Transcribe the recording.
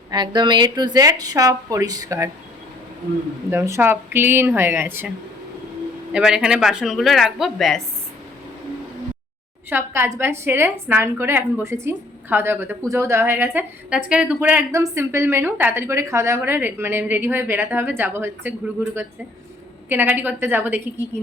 একদম A to Z সব পরিষ্কার, একদম সব ক্লিন হয়ে গেছে। এবার এখানে বাসনগুলো রাখবো, ব্যাস। সব কাজ বাজ সেরে স্নান করে এখন বসেছি খাওয়া দাওয়া করতে। পুজোও দেওয়া হয়ে গেছে। তো আজকে দুপুরে একদম সিম্পল মেনু, তাড়াতাড়ি করে খাওয়া দাওয়া করে মানে রেডি হয়ে বেরাতে হবে। যাবো হচ্ছে ঘুরু ঘুরু করতে, কেনাকাটি করতে যাবো, দেখি কি।